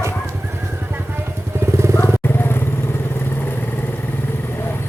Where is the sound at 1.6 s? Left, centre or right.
Right.